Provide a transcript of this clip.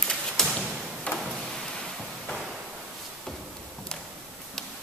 (no speech)